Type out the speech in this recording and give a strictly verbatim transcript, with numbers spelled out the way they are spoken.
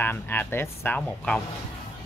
a tê sáu một không.